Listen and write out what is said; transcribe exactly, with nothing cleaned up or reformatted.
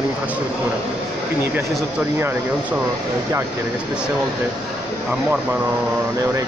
L'infrastruttura. Quindi mi piace sottolineare che non sono eh, chiacchiere che spesse volte ammorbano le orecchie.